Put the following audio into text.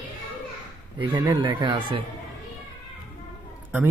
এখানে লেখা আছে। আমি।